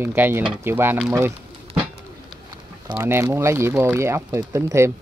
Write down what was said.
Nguyên cây gì là 1.350.000. Còn anh em muốn lấy dĩ bô với ốc thì tính thêm.